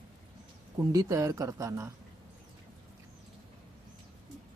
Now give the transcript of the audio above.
कुंडी तयार करताना.